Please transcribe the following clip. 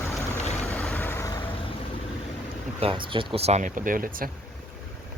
Так, спочатку самі подивляться.